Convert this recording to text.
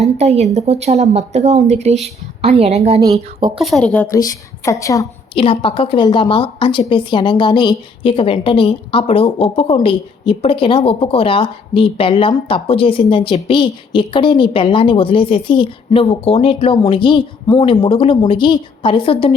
అంతా ఎందుకో చాలా మత్తుగా ఉంది క్రిష్ అని అనగానే ఒక్కసారిగా క్రిష్ సచ్చా ఇలా పక్కకు వెళ్దామా అని చెప్పేసి అనగానే ఇక వెంటనే అప్పుడు ఒప్పుకోండి, ఇప్పటికైనా ఒప్పుకోరా, నీ పెళ్ళం తప్పు చేసిందని చెప్పి ఇక్కడే నీ పెళ్ళాన్ని వదిలేసేసి నువ్వు కోనేట్లో మునిగి మూడు ముడుగులు మునిగి పరిశుద్ధుని.